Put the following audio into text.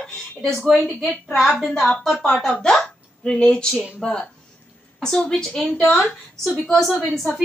It is going to get trapped in the upper part of the relay chamber. So which in turn, so because of insufficient